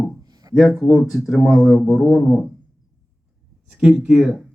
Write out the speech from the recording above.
Як хлопці тримали оборону, скільки.